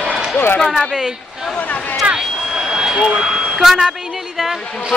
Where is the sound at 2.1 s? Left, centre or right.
Centre.